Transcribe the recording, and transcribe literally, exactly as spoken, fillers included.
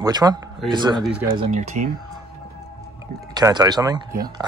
Which one? Are either one of these guys on your team? Can I tell you something? Yeah. I